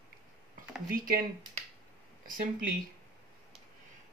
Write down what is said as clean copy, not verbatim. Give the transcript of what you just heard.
We can simply